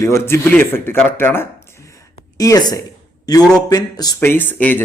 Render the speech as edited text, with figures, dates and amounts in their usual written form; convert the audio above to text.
Ghibli effect correct ആണ്. ESA, European Space Agency.